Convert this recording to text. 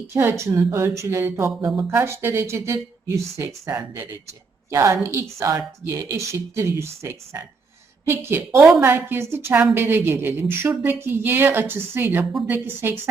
İki açının ölçüleri toplamı kaç derecedir? 180 derece. Yani x artı y eşittir 180. Peki O merkezli çembere gelelim. Şuradaki y açısıyla buradaki 80